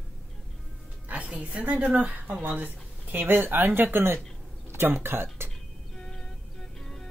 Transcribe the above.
Actually, since I don't know how long this cave is, I'm just gonna jump cut.